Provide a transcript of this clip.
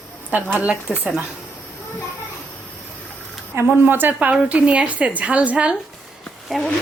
তার ভাল লাগতেছে না। এমন মজার পাউরুটি নিয়ে আসছে, ঝাল ঝাল, এমন।